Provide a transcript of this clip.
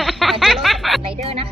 Pajero Sport Rider นะ